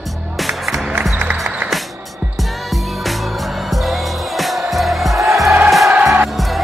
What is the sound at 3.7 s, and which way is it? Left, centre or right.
Music, centre.